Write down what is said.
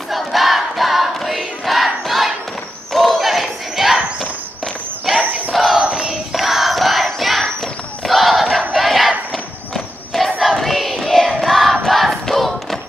Солдата выходной, пуговицы в ряд, ярче солнечного дня, золотом горят часовые на посту.